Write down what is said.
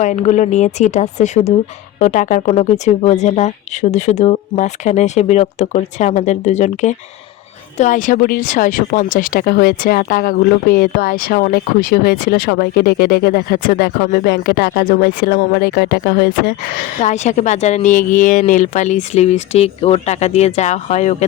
কয়েনগুলো নিয়ে ছিটাচ্ছে শুধু, ও টাকার কোনো কিছুই বোঝে না, শুধু শুধু মাঝখানে এসে বিরক্ত করছে আমাদের দুজনকে। তো আয়শা বুড়ির 650 টাকা হয়েছে। আর টাকাগুলো পেয়ে তো আয়শা অনেক খুশি হয়েছিল, সবাইকে ডেকে ডেকে দেখাচ্ছে, দেখো আমি ব্যাংকে টাকা জমাইছিলাম, আমার এই কয় টাকা হয়েছে। তো আয়শাকে বাজারে নিয়ে গিয়ে nail polish, lipstick ওর টাকা দিয়ে যা হয় ওকে।